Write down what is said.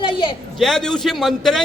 नाहीये. ज्या दिवशी मंत्र्या